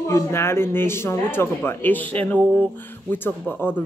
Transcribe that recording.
United Nations, we talk about HNO, we talk about all the